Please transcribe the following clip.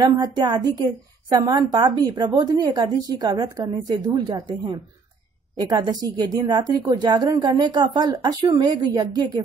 ब्रह्म हत्या आदि के समान पाप भी प्रबोधिनी एकादशी का व्रत करने से धुल जाते हैं। एकादशी के दिन रात्रि को जागरण करने का फल अश्वमेघ यज्ञ के